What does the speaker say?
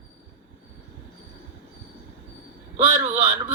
వారు.